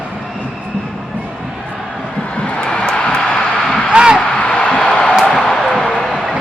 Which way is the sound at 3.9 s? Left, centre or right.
Centre.